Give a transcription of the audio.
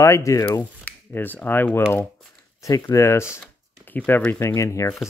I do is I will take this, keep everything in here, because